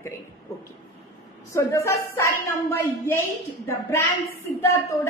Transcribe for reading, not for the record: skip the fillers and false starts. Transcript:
Okay. So this is saree number 8, the brand சித்தார்த்தோட.